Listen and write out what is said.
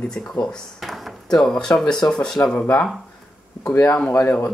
It's a cross. טוב, עכשיו בסוף השלב הבא, הקובייה אמורה להיראות.